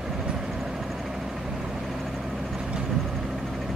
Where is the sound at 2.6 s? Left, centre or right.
Centre.